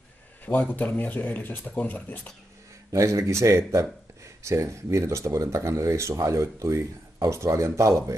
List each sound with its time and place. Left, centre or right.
0.5 s speech: centre
2.9 s speech: right